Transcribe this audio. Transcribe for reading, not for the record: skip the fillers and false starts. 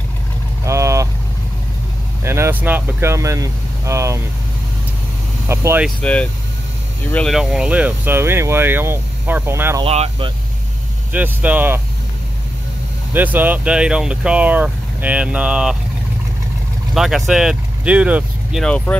And us not becoming a place that you really don't want to live. So anyway, I won't harp on that a lot, but just this update on the car. And like I said, due to, you know, a friend